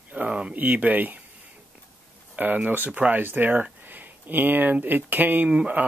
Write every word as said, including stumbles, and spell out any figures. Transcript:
Um, eBay. Uh, no surprise there. And it came. Uh,